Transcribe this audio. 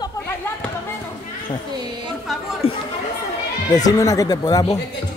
Por bailar, por lo menos. Sí. Por favor. Decime una que te podamos.